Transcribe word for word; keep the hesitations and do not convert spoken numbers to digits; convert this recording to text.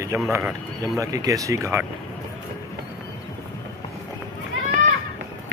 जमुना घाट, जमुना की केसी घाट।